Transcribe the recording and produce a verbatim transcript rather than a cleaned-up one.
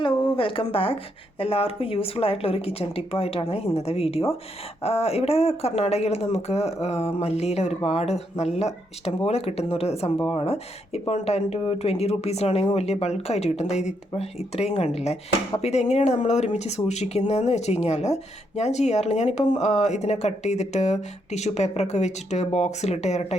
Hello, welcome back. എല്ലാവർക്കും useful ആയിട്ടുള്ള ഒരു കിച്ചൺ ടിപ്പായിട്ടാണ് ഇന്നത്തെ വീഡിയോ. ഇവിടെ കർണാടകയിൽ നമുക്ക് മല്ലിയില ഒരുപാട് നല്ല ഇഷ്ടംപോലെ കിട്ടുന്നൊരു സംഭവമാണ്. ഇപ്പോൾ ten to twenty റുപ്പീസിനാണെങ്കിൽ വലിയ ബൾക്കായിട്ട് കിട്ടും. ഇത് ഇത്രയും കണ്ടില്ലേ? അപ്പോൾ ഇതെങ്ങനെയാണ് നമ്മൾ ഒരുമിച്ച് സൂക്ഷിക്കുന്നതെന്ന് വെച്ച് കഴിഞ്ഞാൽ, ഞാൻ ചെയ്യാറില്ല. ഞാനിപ്പം ഇതിനെ കട്ട് ചെയ്തിട്ട് ടിഷ്യൂ പേപ്പറൊക്കെ വെച്ചിട്ട് ബോക്സിലിട്ട് എയർ.